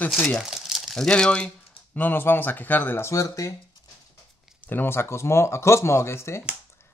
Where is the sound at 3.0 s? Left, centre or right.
Left.